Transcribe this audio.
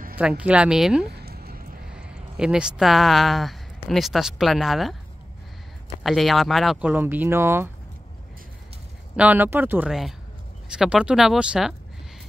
Tranquil·lament, en esta esplanada. Allà hi ha la mare, el Colombino. No, no porto res. És que porto una bossa.